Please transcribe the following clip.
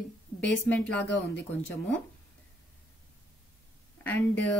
Basement లాగా ఉంది కొంచెము. అండ్.